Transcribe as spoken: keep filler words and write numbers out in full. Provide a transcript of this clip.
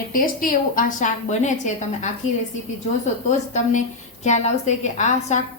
Tasty એવું આ શાક બને છે. તમે આખી રેસીપી જોશો તો જ તમને ખ્યાલ આવશે કે આ શાક.